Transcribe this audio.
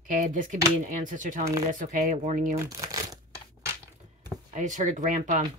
Okay, this could be an ancestor telling you this, okay, warning you. I just heard a grandpa.